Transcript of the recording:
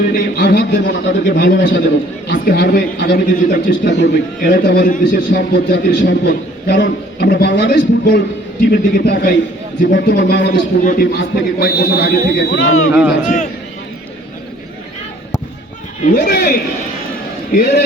নেই, আঘাত দেবো না, তাদেরকে ভালোবাসা দেবো। আজকে হারবে, আগামীতে জেতার চেষ্টা করবে। এরা তো আমাদের দেশের সম্পদ, জাতির সম্পদ। কারণ আমরা বাংলাদেশ ফুটবল টিমের দিকে তাকাই যে বর্তমান বাংলাদেশ ফুটবল টিম আজ থেকে কয়েক বছর আগে থেকে একটু ভালো এগিয়ে যাচ্ছে। ওরে! এ।